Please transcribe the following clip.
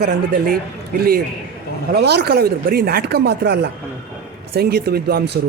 ರಂಗದಲ್ಲಿ ಇಲ್ಲಿ ಹಲವಾರು ಕಲಾವಿದರು, ಬರೀ ನಾಟಕ ಮಾತ್ರ ಅಲ್ಲ, ಸಂಗೀತ ವಿದ್ವಾಂಸರು.